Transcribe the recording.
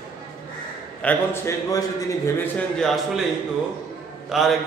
এখন শেষ বয়সে তিনি ভেবেছেন যে আসলেই তো তার।